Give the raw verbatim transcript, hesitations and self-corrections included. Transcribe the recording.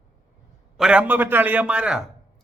ഒരമ്മ പെറ്റ അളിയന്മാരാ.